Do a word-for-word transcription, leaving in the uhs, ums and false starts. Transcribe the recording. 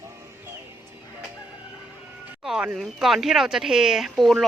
ก่อนก่อนที่เราจะเทปูน